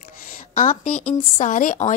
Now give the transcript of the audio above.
आपने इन सारे ऑयल।